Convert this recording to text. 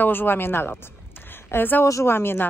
Założyłam je na lot. Założyłam je na